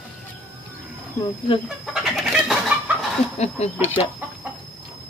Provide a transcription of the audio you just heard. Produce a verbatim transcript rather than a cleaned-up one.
Hmm. Beda.